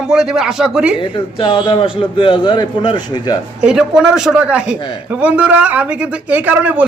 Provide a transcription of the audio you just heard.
বলে দেবেন আশা করি। এটা চাওয়া দাম আসলে 2000, এই 1500 যান। এইটা 1500 টাকায়। হ্যাঁ। বন্ধুরা, আমি কিন্তু এই কারণে বলি।